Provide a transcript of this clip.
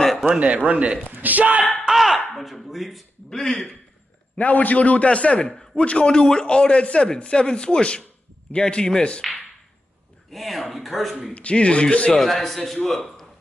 That, run that, run that. Shut up! Bunch of bleeps. Bleep. Now what you going to do with that 7? What you going to do with all that 7? 7 swoosh. Guarantee you miss. Damn, you cursed me. Jesus, you suck. I didn't set you up.